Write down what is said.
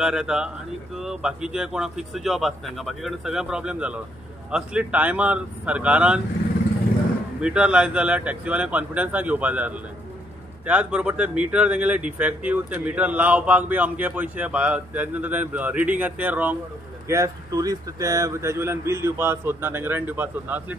येता आनीक बाकीचे कोणाक फिक्स जॉब आसता तांकां, बाकी कडेन सगळ्यांक प्रॉब्लेम जालो. असली टायमार सरकारान मिटर लायत जाल्यार टॅक्सीवाल्यांक कॉन्फिडन्सान घेवपा जाय आसलें. त्याच बरोबर ते मिटर तेंगेले डिफेक्टीव, ते मिटर लावपाक बी अमके पयशे, तेजे नंतर ते रिडींग येता तें wrong, guest tourist ते तेजे वयल्यान बील दिवपाक सोदना, तांकां रेंट दिवपाक सोदना. असली.